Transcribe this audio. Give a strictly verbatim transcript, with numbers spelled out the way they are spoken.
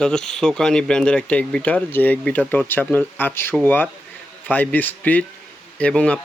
এটা হচ্ছে সোকানি ব্র্যান্ডের একটা এগ বিটার, যে এগ বিটারটা হচ্ছে আপনার আটশো watt, five speed এবং।